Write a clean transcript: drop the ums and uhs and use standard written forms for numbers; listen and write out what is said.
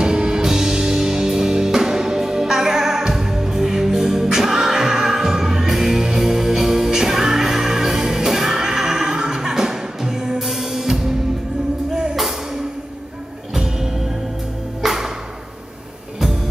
I got caught out, caught out, caught out in the rain.